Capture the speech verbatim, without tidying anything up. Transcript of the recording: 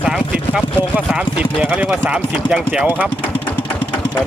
สามสิบครับโครงก็สามสิบเนี่ยเขาเรียกว่า สามสิบยังแจ๋วครับ